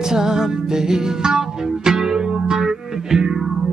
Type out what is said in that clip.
Time, babe.